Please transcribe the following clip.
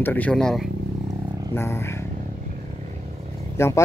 Tradisional. Nah, yang